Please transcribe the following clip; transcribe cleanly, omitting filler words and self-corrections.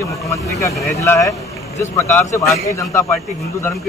मुख्यमंत्री का गृह जिला है। जिस प्रकार से भारतीय जनता पार्टी हिंदू धर्म की